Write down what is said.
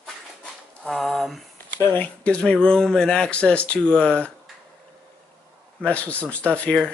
But anyway, gives me room and access to mess with some stuff here.